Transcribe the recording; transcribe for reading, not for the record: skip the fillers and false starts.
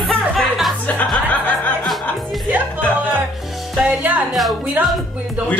But yeah, no, we don't.